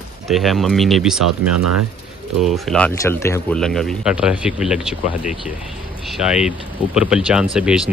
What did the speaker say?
हैं मम्मी ने भी साथ में आना है, तो फिलहाल चलते हैं कोलंग। अभी का ट्रैफिक भी लग चुका है, देखिए शायद ऊपर पलचान से भेजने।